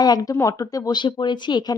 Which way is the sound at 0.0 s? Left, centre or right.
Left.